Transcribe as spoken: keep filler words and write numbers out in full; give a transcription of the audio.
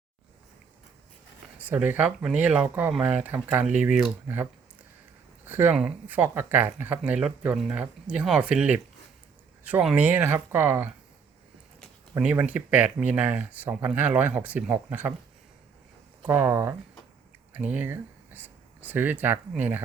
สวัสดีครับ วันนี้เราก็มาทำการรีวิวนะครับ เครื่องฟอกอากาศนะครับในรถยนต์นะครับ ยี่ห้อฟิลิป ช่วงนี้นะครับก็ วันนี้วันที่ แปด มีนา สองพันห้าร้อยหกสิบหก นะครับ ก็อันนี้ซื้อจากนี่นะครับ